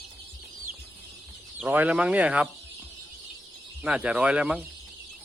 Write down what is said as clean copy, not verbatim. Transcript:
ร้อยแล้วมั้งเนี่ยครับ น่าจะร้อยแล้วมั้ง